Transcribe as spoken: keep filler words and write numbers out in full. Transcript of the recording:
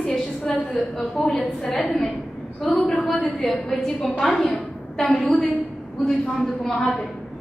Якщо сказати е, погляд зсередини, коли ви приходите в I T-компанію, там люди будуть вам допомагати.